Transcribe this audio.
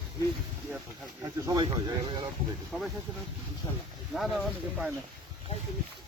আচ্ছা, সবাই খায়, সবাই খাইছে না? না না, অনেকে পায় না।